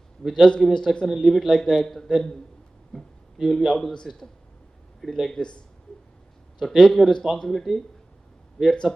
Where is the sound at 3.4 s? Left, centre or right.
Centre.